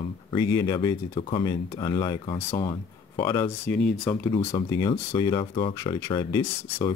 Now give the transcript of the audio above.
regain the ability to comment and like and so on. For others, you need some to do something else, so you'd have to actually try this. So.